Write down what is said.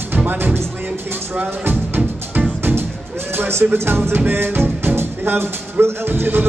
My name is Liam Keats Riley. This is my super talented band. We have Will Ellington on the